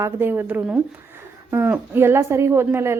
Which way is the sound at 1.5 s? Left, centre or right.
Right.